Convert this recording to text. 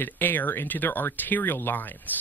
Air into their arterial lines.